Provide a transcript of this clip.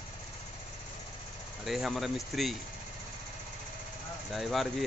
अरे हमारा मिस्त्री ड्राइवर भी।